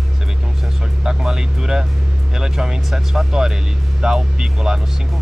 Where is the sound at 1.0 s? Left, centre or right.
Centre.